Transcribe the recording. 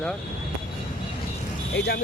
এই যে আমি।